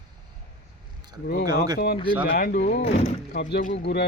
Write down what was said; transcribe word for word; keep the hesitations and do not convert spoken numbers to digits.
ఇప్పుడు వాస్తవానికి ల్యాండ్ కబ్జాకు గురై.